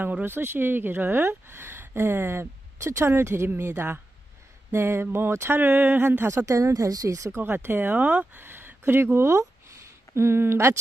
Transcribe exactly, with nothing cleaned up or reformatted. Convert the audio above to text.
쓰시기를 예, 추천을 드립니다. 네, 뭐 차를 한 다섯 대는 댈 수 있을 것 같아요. 그리고 음, 마침.